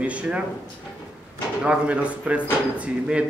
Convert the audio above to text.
Mišljenja. Drago mi je da su predstavnici medija.